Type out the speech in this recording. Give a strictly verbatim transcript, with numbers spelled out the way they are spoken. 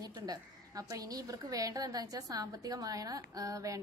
കഴിഞ്ഞിട്ടുണ്ട്. അപ്പോൾ ഇനി ഇവർക്ക് വേണ്ടത് എന്താണെന്ന് വെച്ചാൽ സാമ്പത്തികമാണ് വേണ്ടത്.